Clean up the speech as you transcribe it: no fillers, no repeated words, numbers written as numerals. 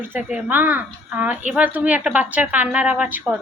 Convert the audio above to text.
থেকে, মা এবার তুমি একটা বাচ্চার কান্নার আওয়াজ করো।